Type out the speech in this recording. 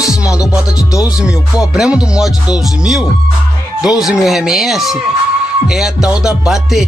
Mandou bota de 12 mil. O problema do mod 12 mil, 12 mil RMS, é a tal da bateria.